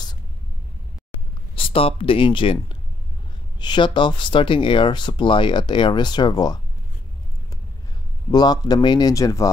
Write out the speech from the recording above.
Stop the engine. Shut off starting air supply at air reservoir. Block the main engine valve.